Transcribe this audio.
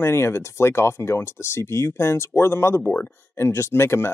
Any of it to flake off and go into the CPU pins or the motherboard and just make a mess.